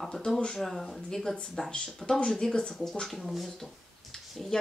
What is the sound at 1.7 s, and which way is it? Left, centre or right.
A woman's voice, left.